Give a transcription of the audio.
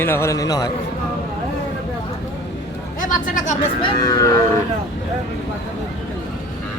নিনো হলে নিনো হয়। এই বাচ্চাটা কার বেচবে?